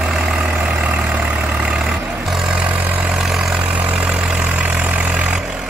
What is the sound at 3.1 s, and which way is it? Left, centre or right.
Vehicle, centre.